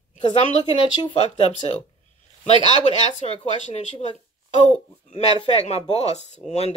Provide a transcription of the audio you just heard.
Because I'm looking at you fucked up too. Like, I would ask her a question and she'd be like, oh, matter of fact, my boss one